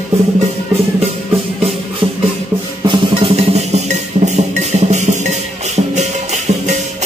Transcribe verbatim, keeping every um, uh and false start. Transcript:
(no speech)